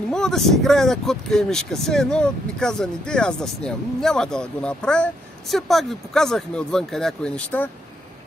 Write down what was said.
Не мога да си играя на котка и мишка. Все едно ми каза, не дей аз да снимам. Няма да го направя. Все пак ви показахме отвънка някои неща.